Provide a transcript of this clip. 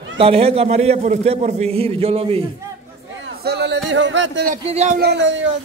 Tarjeta amarilla por usted por fingir, yo lo vi. Solo le dijo, vete de aquí, diablo, le dijo.